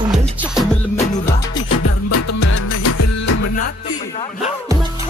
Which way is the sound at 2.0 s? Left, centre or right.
Left.